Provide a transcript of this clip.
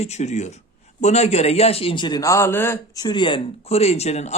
Çürüyor. Buna göre yaş incirin ağırlığı çürüyen kuru incirin